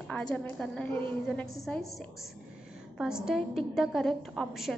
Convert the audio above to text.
आज हमें करना है revision exercise 6। First है tick the correct option.